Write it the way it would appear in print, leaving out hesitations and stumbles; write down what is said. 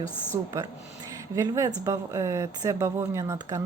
Супер. Вельвет – це бавовняна тканина.